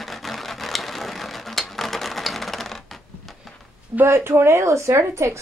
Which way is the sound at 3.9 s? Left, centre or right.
Right.